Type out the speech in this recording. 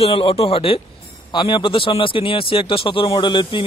Channel auto হাটে। আমি আপনাদের সামনে আজকে নিয়ে আসছি একটা 17 মডেলের।